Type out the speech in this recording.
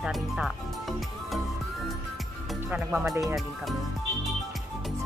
Daming tao. Tsaka nagmamadali na din kami.